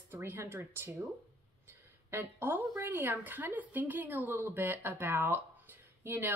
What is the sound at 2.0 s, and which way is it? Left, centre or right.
A woman's voice, right.